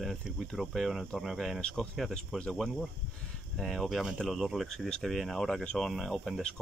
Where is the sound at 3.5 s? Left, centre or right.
Centre.